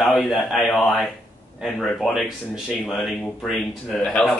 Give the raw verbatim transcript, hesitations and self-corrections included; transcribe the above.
Value that A I and robotics and machine learning will bring to the, the health.